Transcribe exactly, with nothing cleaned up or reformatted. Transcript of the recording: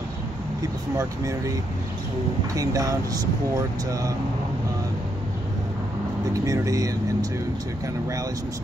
People from our community who came down to support uh, uh, the community and, and to, to kind of rally some.